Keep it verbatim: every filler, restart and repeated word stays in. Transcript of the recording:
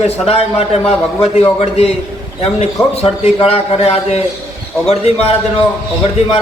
સદાય માટે માં ભગવતી ઓગડજી એમની ખૂબ શરતી કળા કરે. આજે ઓગડજી મહારાજનો ઓગડજી મહારાજ.